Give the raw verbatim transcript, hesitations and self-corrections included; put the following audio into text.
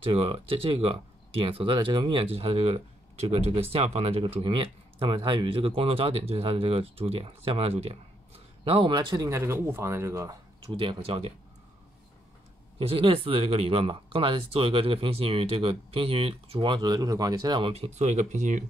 这个这这个点所在的这个面就是它的这个这个这个像方的这个主平面。那么它与这个光轴交点就是它的这个主点，像方的主点。然后我们来确定一下这个物方的这个主点和交点，也是类似的这个理论吧。刚才是做一个这个平行于这个平行于主光轴的入射光线，现在我们平做一个平行于。